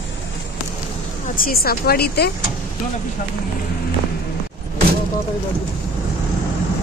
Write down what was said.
আছি সাফারিতে।